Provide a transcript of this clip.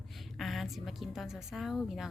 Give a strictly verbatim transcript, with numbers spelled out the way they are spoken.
อาหารสิมากินตอนเช้าๆพี่น้อง.